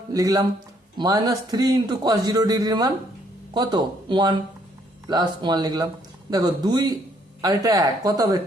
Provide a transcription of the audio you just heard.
লিখলাম, minus three into cos 0 ডিগ্রির মান কত? One, plus one লিখলাম। দেখো, দুই আর এটা এক, কত হবে?